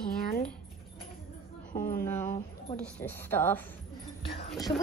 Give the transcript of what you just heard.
Hand. Oh no, what is this stuff? Should we